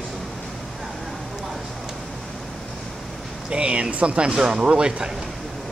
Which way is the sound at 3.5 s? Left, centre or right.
Right.